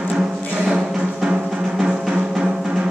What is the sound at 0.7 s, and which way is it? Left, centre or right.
Music, centre.